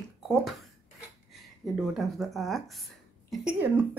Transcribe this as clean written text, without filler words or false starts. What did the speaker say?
Cup. You don't have to ask. You know.